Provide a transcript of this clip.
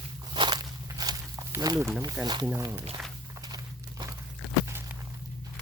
มาลุ้นนำกันพี่น้อง